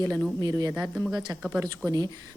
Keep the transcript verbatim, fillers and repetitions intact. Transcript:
క్రియలను మీరు యథార్థముగా చక్కపరుచుకొని.